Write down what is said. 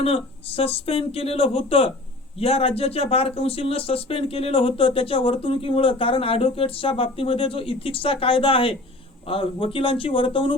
Suspend केलेलं होतं. या राज्याच्या बार काउन्सिलनं सस्पेंड केलेलं होतं त्याच्या वर्तणुकीमुळं, कारण ॲडव्होकेट्सच्या बाबतीमध्ये जो इथिक्सचा कायदा आहे, वकिलांची वर्तवणूक.